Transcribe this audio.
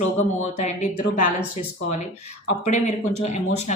స్లోగా మూవ్ అవుతాయండి. ఇద్దరు బ్యాలెన్స్ చేసుకోవాలి. అప్పుడే మీరు కొంచెం ఎమోషనల్.